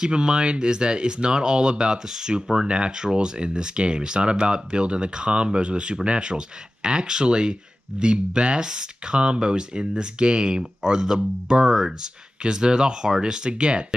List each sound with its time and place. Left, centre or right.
0.0 s speech: right
2.6 s speech: right